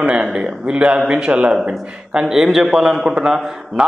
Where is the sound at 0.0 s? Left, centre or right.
Right.